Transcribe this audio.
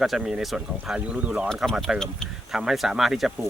ก็จะมีในส่วนของพายุฤดูร้อนเข้ามาเติมทำให้สามารถที่จะปลูก